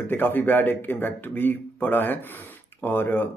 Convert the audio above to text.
काफ़ी बैड एक इम्पैक्ट भी पड़ा है। और।